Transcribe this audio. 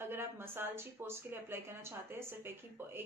अगर आप मसालची पोस्ट के लिए अप्लाई करना चाहते हैं, सिर्फ एक